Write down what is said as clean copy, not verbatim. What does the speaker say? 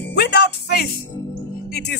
Without faith, it is